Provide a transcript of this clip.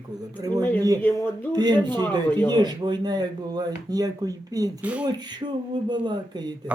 При Ми війні їмо дуже мало пенсії дають. Є його. Ж війна, як була, ніякої пенсії. От що ви балакаєте?